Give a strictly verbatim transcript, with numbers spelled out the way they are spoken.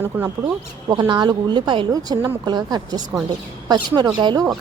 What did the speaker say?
అనుకున్నప్పుడు ఒక నాలుగు ఉల్లిపాయలు చిన్న ముక్కలుగా కట్ చేసుకోండి. పచ్చిమిరపకాయలు ఒక.